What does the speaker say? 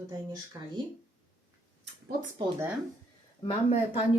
Tutaj mieszkali. Pod spodem mamy panią.